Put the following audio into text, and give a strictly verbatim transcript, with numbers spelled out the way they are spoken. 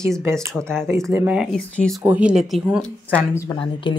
चीज़ best होता है, तो इसलिए मैं इस चीज़ को ही लेती हूँ सैंडविच बनाने के लिए।